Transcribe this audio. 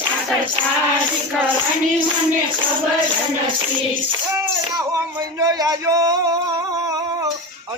તારી ખવાની મને ખબર નથી. એ આવો મહિનો આવ્યો.